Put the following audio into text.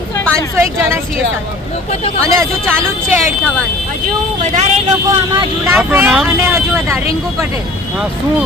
501 જણા છીએ સાથે અને હજુ ચાલુ જ છે એડ થવાનું. હજુ વધારે લોકો આમાં જોડાશે. આપનું નામ? અને હજુ વધારે. રિંકુ પટેલ. હા, શું?